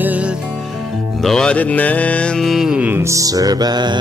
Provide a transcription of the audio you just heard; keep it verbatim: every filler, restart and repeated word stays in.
Though I didn't answer back.